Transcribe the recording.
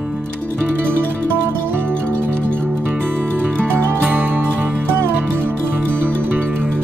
(no speech)